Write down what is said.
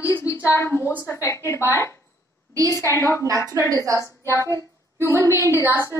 Which are most affected by these kind of natural disaster या फिर human made disaster.